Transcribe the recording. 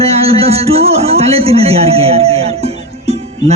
ಆದಷ್ಟು ತಲೆ ತಿನ್ನೋದು ಯಾರಿಗೆ?